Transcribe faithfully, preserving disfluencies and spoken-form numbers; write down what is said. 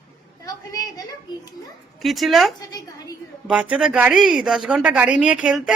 ওখানে জানো কি ছিল? কি ছিল? সাথে গাড়িগুলো। বাচ্চাদের গাড়ি, দশ ঘন্টা গাড়ি নিয়ে খেলতে।